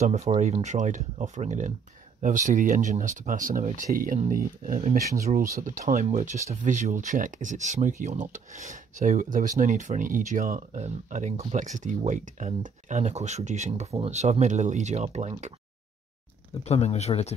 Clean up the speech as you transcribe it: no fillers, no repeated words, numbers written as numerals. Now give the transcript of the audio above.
Done before I even tried offering it in. Obviously the engine has to pass an MOT, and the emissions rules at the time were just a visual check, is it smoky or not? So there was no need for any EGR, adding complexity, weight, and of course reducing performance. So I've made a little EGR blank. The plumbing was relatively